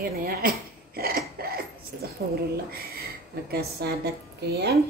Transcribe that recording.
Astaqfirullah. Markaasaa dhadkayaan.